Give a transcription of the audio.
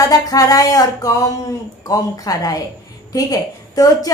ज्यादा खा रहा है और कम कम खा रहा है, ठीक है। तो।